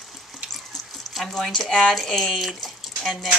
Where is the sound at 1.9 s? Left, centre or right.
Centre.